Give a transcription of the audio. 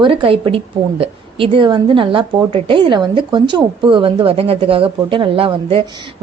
ஒரு கைப்பிடி பூண்டு இது வந்து நல்லா போட்டுட்டு இதில் வந்து கொஞ்சம் உப்பு வந்து வதங்கிறதுக்காக போட்டு நல்லா வந்து